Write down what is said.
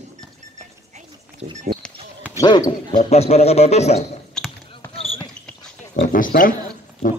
Good. Lepas pada Bautista. Bautista.